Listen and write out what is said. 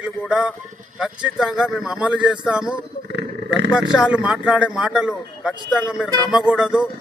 కూడా ఖచ్చితంగా మేము అమలు చేస్తాము. ప్రతిపక్షాలు మాట్లాడే మాటలు ఖచ్చితంగా మీరు నమ్మకూడదు.